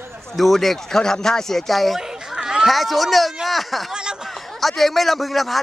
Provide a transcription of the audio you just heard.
ดูเด็กเขาทำท่าเสียใจ แพ้0-1อ่ะ เอาตัวเองไม่ลำพึงลำพัน。